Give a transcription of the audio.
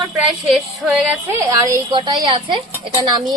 প্রায় শেষ হয়ে গেছে, আর এই কটাই আছে, এটা নামিয়ে।